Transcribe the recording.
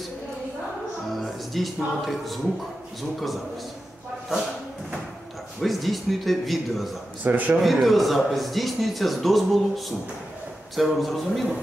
Здійснювати звукозапис. Так? Так. Ви здійснюєте відеозапис. Совершенно Відеозапис здійснюється з дозволу суду. Це вам зрозуміло?